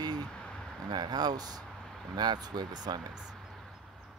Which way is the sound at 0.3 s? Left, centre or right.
Centre.